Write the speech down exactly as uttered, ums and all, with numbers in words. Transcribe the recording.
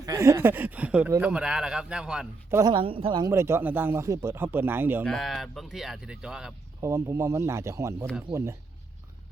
เปิดไว้ลม ธรรมดาแหละครับน้ำฮอน แต่ว่าทางหลังทางหลังบ่ได้เจาะหน้าต่างมาคือเปิดเขาเปิดหน้าอย่างเดียวแม่นบ่ ก็บางที่อาจจะได้เจาะครับ เพราะว่าผมว่ามันน่าจะฮ้อนพอสมควรเลย